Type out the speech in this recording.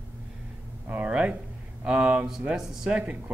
All right, so that's the second question.